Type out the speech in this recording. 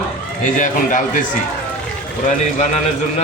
এই যে এখন ডালতেছি বোরহানি বানানোর জন্য।